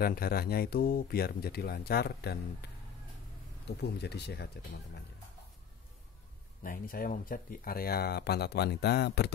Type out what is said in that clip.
Darahnya itu biar menjadi lancar dan tubuh menjadi sehat ya teman-teman ya. Nah, ini saya memijat di area pantat wanita.